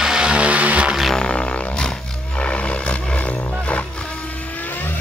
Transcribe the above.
(no speech)